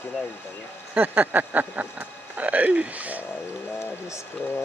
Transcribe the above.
けないんだね。かわいいな、リスク。